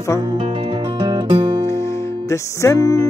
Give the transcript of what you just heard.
Vang. Desember.